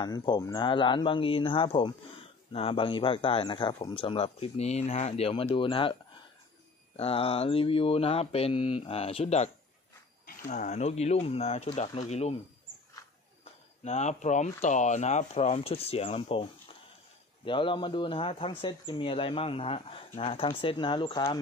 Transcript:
านผมนะร้านบางอีนะฮะผม นะบางอีภาคใต้นะครับผมสำหรับคลิปนี้นะฮะเดี๋ยวมาดูนะฮะ รีวิวนะฮะเป็นชุดดัก นกอีลุ่มนะชุดดักนกอีลุ่ม นะพร้อมต่อนะพร้อมชุดเสียงลำโพง เดี๋ยวเรามาดูนะฮะทั้งเซตจะมีอะไรมั่งนะฮะนะทั้งเซตนะลูกค้า